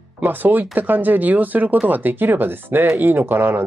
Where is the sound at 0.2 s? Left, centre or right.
Right.